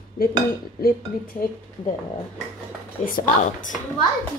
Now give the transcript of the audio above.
Let me take this out. Why?